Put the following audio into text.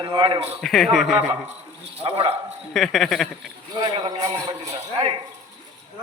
వాడే ఉండు. అప్పుడా నువ్వే కదా మీ అమ్మ పట్టిందా? ఏయ్.